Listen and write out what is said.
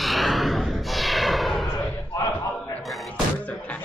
I'm gonna be third.